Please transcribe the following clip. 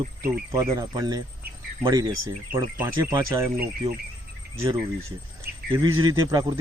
ઉત્પાદન આપણને મળી રહેશે. પણ પાંચે પાંચ આયામનો ઉપયોગ જરૂરી છે. એવી જ રીતે પ્રાકૃતિક.